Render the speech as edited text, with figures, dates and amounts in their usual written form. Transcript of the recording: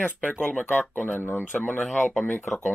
ESP32 on semmonen halpa.